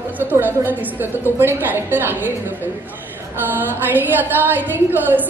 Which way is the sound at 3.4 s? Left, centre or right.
Right.